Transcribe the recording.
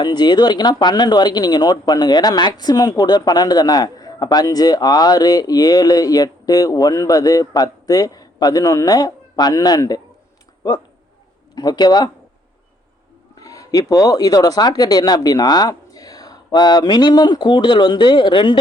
5 எது வரைக்கும்னா 12 வரைக்கும் நீங்கள் நோட் பண்ணுங்கள். ஏன்னா மேக்ஸிமம் கூடுதல் 12 தானே. அப்போ 5 6 7 8 9 10 11 12. ஓகேவா? இப்போது இதோட ஷார்ட்கட் என்ன அப்படின்னா, மினிமம் கூடுதல் வந்து 2.